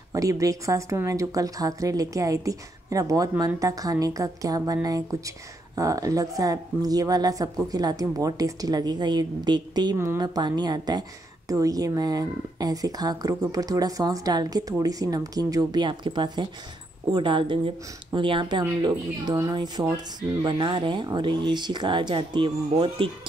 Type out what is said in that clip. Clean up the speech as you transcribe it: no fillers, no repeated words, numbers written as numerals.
और ये ब्रेकफास्ट में मैं जो कल खाखरे लेके आई थी, मेरा बहुत मन था खाने का, क्या बना है कुछ अलग सा, ये वाला सबको खिलाती हूँ, बहुत टेस्टी लगेगा, ये देखते ही मुंह में पानी आता है। तो ये मैं ऐसे खाखरों के ऊपर थोड़ा सॉस डाल के थोड़ी सी नमकीन जो भी आपके पास है वो डाल देंगे। और यहाँ पे हम लोग दोनों ही शॉर्ट्स बना रहे हैं और ये शिका आ जाती है, बहुत ही।